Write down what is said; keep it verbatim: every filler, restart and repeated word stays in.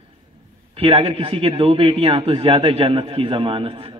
फिर अगर किसी के दो बेटियां तो ज़्यादा जन्नत की ज़मानत।